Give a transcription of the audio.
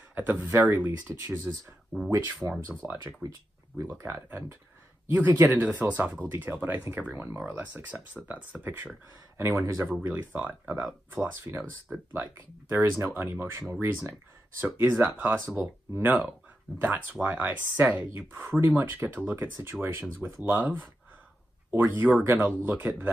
At the very least, it chooses which forms of logic we look at. And you could get into the philosophical detail, but I think everyone more or less accepts that that's the picture. Anyone who's ever really thought about philosophy knows that, like, there is no unemotional reasoning. So is that possible? No. That's why I say you pretty much get to look at situations with love, or you're gonna look at them.